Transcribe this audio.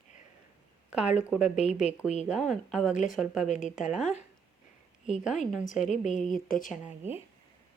ಕಾಳು ಕೂಡ ಬೇಯಬೇಕು ಈಗ. ಆವಾಗಲೇ ಸ್ವಲ್ಪ ಬೆಂದಿತ್ತಲ್ಲ, ಈಗ ಇನ್ನೊಂದು ಸರಿ ಬೇಯುತ್ತೆ ಚೆನ್ನಾಗಿ.